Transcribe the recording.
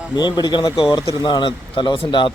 മീൻ പിടിക്കണമെന്നൊക്കെ ഓർത്തിരുന്നതാണ്. തലേദിവസം രാത്രി.